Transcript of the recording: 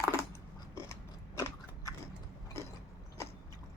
(no speech)